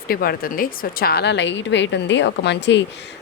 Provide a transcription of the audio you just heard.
పడుతుంది. సో చాలా light weight ఉంది. ఒక మంచి